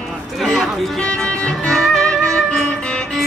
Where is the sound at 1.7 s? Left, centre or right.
Centre.